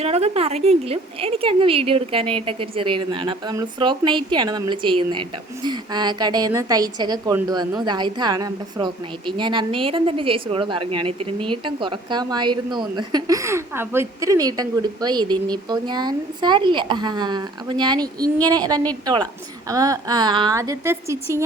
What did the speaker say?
എന്നോടൊക്കെ പറഞ്ഞെങ്കിലും എനിക്കങ്ങ് വീഡിയോ എടുക്കാനായിട്ടൊക്കെ ഒരു ചെറിയൊരു നാണം. അപ്പോൾ നമ്മൾ ഫ്രോക്ക് നൈറ്റിയാണ് നമ്മൾ ചെയ്യുന്നത് കേട്ടോ. കടയിൽ നിന്ന് തയ്ച്ചൊക്കെ കൊണ്ടുവന്നു. ഇതാണ് നമ്മുടെ ഫ്രോക്ക് നൈറ്റി. ഞാൻ അന്നേരം തന്നെ ചേച്ചിയോട് പറഞ്ഞാണ് ഇത്തിരി നീട്ടം കുറക്കാമായിരുന്നു എന്ന്. അപ്പോൾ ഇത്തിരി നീട്ടം കൂടിപ്പോയി. ഇതിനിപ്പോൾ ഞാൻ സാരില്ല, അപ്പോൾ ഞാൻ ഇങ്ങനെ തന്നെ ഇട്ടോളാം. അപ്പോൾ ആദ്യത്തെ സ്റ്റിച്ചിങ്.